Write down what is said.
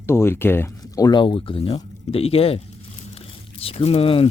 또 이렇게 올라오고 있거든요. 근데 이게 지금은